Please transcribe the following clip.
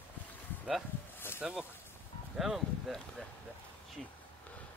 Da? Asta boc. Da, mamă, da, da, da. Și?